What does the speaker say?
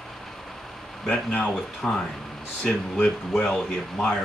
Bent now with time and sin lived well, he admired.